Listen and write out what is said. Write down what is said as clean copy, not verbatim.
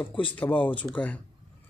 सब कुछ तबाह हो चुका है।